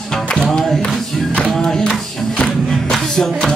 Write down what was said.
Quiet, quiet, so.